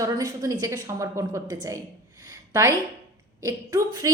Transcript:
চরণে শুধু নিজেকে সমর্পণ করতে চাই। তাই একটু ফ্রি।